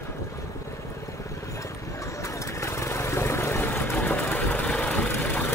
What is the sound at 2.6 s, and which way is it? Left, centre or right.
Vehicle, left.